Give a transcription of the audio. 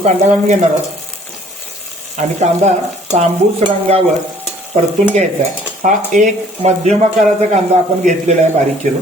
कांदा घालून घेणार आहोत आणि कांदा तांबूस रंगावर परतून घ्यायचा आहे. हा एक मध्यम आकाराचा कांदा आपण घेतलेला आहे बारीक चिरून.